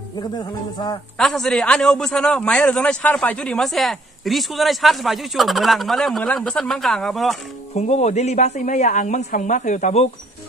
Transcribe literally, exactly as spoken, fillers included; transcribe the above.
Nike beng hanai masa. Tasa sri ani o busano maya rojonai sar paiju ri mase ri sujanai sar paiju chu melang male melang busan mangka ang abono phungo bo daily basai maya ang mang samung ma khayo tabuk.